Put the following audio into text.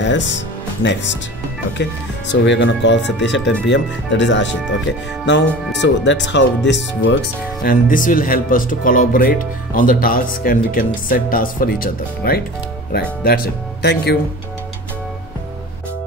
As next. Okay, so we are going to call Satish at 10 p.m. That is Ashit. Okay, now so that's how this works, and this will help us to collaborate on the task, and we can set tasks for each other, right? Right, that's it. Thank you.